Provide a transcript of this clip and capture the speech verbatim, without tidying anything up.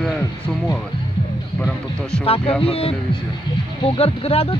Со муавет. Барем по тоа што го гледам на телевизија. Погрд градот?